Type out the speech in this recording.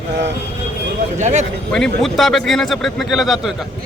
वहिनी, बूथ ताब्यात घेण्याचा प्रयत्न केला जातोय का?